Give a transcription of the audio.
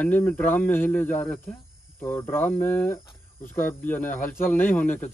में ड्राम में ही ले जा रहे थे, तो ड्राम में उसका यानी हलचल नहीं होने के।